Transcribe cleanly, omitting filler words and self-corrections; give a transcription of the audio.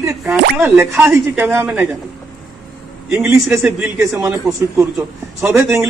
କାଣା କାଣା ଲେଖା ହେଇଛେ କେବେ ଆମେ ନାଇଁ ଜାନୁ। ଇଂଲିଶରେ ସେ ବିଲ୍‌କେ ସେମାନେ ପ୍ରସ୍ତୁତ କରୁଛନ୍। ସଭେ ତ ଇଂଲିଶ।